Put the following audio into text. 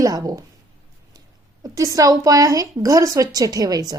लाभो. तिसरा उपाय आहे घर स्वच्छ ठेवायचा.